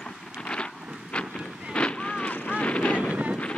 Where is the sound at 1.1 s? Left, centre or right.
Left.